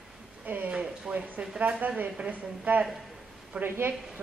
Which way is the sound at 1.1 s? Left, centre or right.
Centre.